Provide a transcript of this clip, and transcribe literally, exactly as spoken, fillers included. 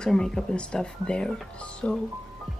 Our makeup and stuff there. So.